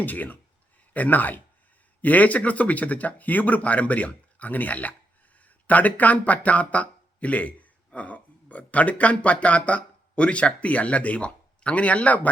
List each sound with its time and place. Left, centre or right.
0.0 s speech: left